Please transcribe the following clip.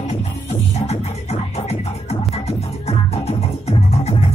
(no speech)